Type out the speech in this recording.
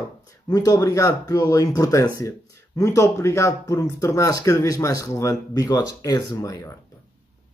Muito obrigado pela importância. Muito obrigado por me tornares cada vez mais relevante. Bigodes, és o maior.